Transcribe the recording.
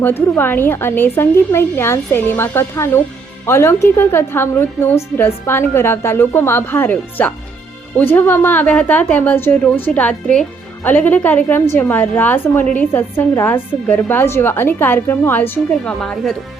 મધુર વાણી અને સંગીતમય જ્ઞાન શૈલીમાં કથાનું અલૌકિક કથામૃતનું રસપાન કરાવતા લોકોમાં ભારે ઉત્સાહ ઉજવવામાં આવ્યા હતા. તેમજ રોજ રાત્રે અલગ અલગ કાર્યક્રમ, જેમાં રાસ મંડળી, સત્સંગ, રાસ ગરબા જેવા અનેક કાર્યક્રમનું આયોજન કરવામાં આવ્યું હતું.